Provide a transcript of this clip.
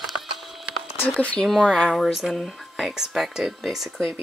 It took a few more hours than I expected, basically.